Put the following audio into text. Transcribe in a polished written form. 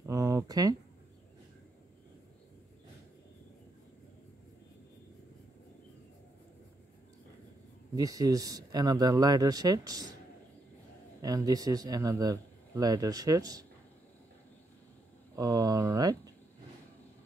Okay, this is another lighter shades and this is another lighter shades. All right.